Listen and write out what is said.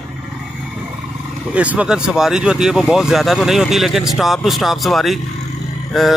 तो इस वक्त सवारी जो होती है वो बहुत ज़्यादा तो नहीं होती, लेकिन stop to stop सवारी।